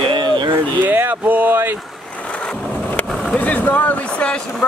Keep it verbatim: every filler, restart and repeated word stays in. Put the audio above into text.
Yeah, there it is. Yeah, boy. This is gnarly session, bro.